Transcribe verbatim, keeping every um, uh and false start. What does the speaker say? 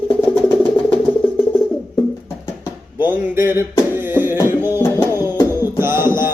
বন্দের প্রেম জ্বালা।